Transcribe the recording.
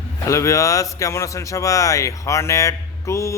Hello viewers, কেমন আছেন সবাই? হর্নেট 2।